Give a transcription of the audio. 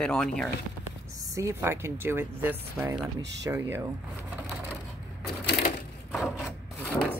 On here. See if I can do it this way. Let me show you.